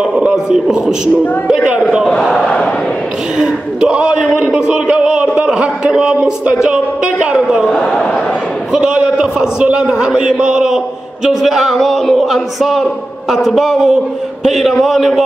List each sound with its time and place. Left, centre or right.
0.5 s a man's voice: centre
2.0 s speech: centre
2.3 s battle cry: centre
3.3 s a man's voice: centre
7.6 s speech: centre
8.7 s a man's voice: centre